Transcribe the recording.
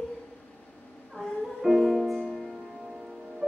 I like it.